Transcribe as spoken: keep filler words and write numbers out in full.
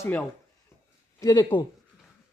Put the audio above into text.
में आओ, ये देखो।